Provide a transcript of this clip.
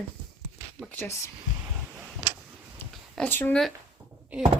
Bakacağız. Evet, şimdi.